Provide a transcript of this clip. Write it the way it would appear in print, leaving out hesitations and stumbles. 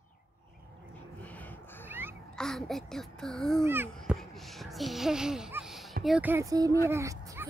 I'm at the phone. Yeah, you can see me.